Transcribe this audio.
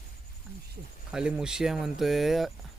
खाली मुशी आहे म्हणतोय.